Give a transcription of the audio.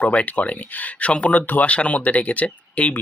Provide করেনি, সম্পূর্ণ ধোঁয়াশার মধ্যে রেখেছে এই।